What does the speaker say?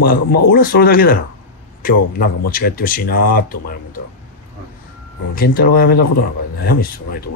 まあ、俺はそれだけだな。今日なんか持ち帰ってほしいなーってお前ら思ったら。うん、健太郎が辞めたことなんか悩む必要ないと思う。